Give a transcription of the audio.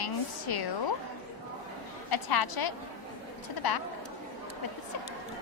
Going to attach it to the back with the sticker.